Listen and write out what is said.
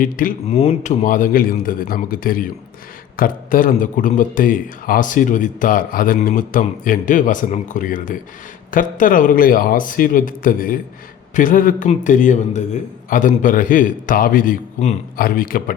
வீட்டில் 3 மாதங்கள் இருந்தது. நமக்கு தெரியும். கர்த்தர் அந்த குடும்பத்தை ஆசீர்வதித்தார் அதன் நிமித்தம் என்று வசனம் கூறுகிறது. கர்த்தர் அவர்களை ஆசீர்வதித்தது பிறருக்கும் தெரிய வந்தது. அதன் பிறகு தாவீதுக்கும் அறிவிக்கப்பட்டது.